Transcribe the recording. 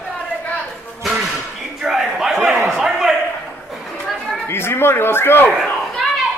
Too easy. Keep driving. Lightweight, lightweight. Easy money, let's go.